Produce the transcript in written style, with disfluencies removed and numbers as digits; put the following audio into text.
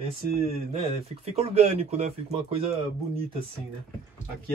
Esse, né, fica orgânico, né? Fica uma coisa bonita assim, né? Aqui.